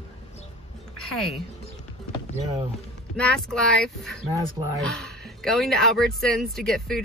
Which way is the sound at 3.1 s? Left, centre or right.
Centre.